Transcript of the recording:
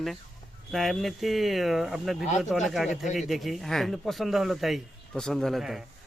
না, এমনিতেই আপনার ভিডিও তো অনেক আগে থেকেই দেখি, এমনি পছন্দ হলো তাই। পছন্দ হলো তাই।